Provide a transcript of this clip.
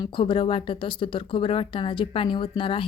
खोबरं वाटत असतो. तर खोबरं वाटताना जे पाणी ओतणार आहे.